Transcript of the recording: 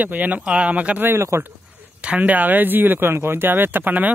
आराम कर रहे बिल्कुल, ठंडे आ गए जी बिल्कुल उनको। अब इतना में।